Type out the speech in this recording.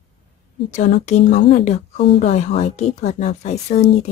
Cho nó kín móng là được, không đòi hỏi kỹ thuật là phải sơn như thế.